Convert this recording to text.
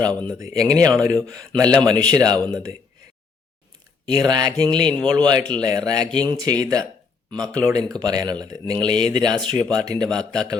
ആവുന്നത്? എങ്ങനെയാണ് ഒരു നല്ല മനുഷ്യരാവുന്നത്? ഈ റാഗിങ്ങിൽ ഇൻവോൾവ് ആയിട്ടുള്ള, റാഗിങ് ചെയ്ത മക്കളോട് എനിക്ക് പറയാനുള്ളത്, നിങ്ങൾ ഏത് രാഷ്ട്രീയ പാർട്ടീന്റെ വക്താക്കൾ.